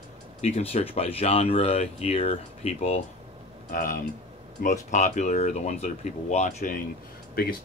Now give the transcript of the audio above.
You can search by genre, year, people, most popular, the ones that are people watching, biggest.